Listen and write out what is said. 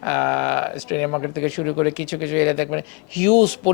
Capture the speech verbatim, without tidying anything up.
Stadium market থেকে শুরু করে কিছু কিছু এরিয়া দেখবেন হিউজ।